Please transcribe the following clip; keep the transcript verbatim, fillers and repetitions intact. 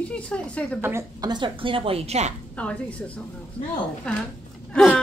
Did you say, say the I'm gonna, I'm gonna start cleaning up while you chat. Oh, I think you said something else. No. Uh,